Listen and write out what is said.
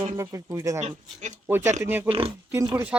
20টা থাকলো। ওই চারটে নিয়ে করলে 3 20 60।